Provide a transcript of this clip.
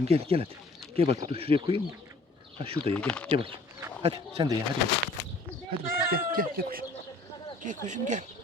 Gel gel hadi. Gel bak, dur şuraya koyayım mı? Ha şurada ye, gel gel bak. Hadi sen de ye, hadi bak. Hadi bakalım gel gel gel kuşum. Gel kuşum gel.